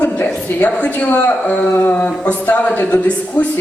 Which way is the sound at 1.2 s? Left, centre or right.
Left.